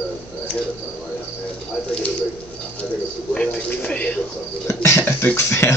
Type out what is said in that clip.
Ahead of time, and I think it's a great idea. Epic fail. Epic fail.